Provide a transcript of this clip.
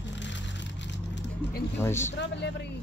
And you travel every.